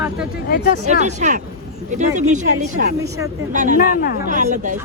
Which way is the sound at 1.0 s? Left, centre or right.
Right.